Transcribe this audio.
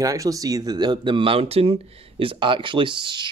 Can actually see that the mountain is actually